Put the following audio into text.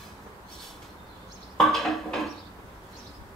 (no speech)